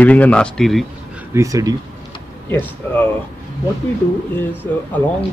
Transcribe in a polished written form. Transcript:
Leaving a nasty residue? Yes, what we do is along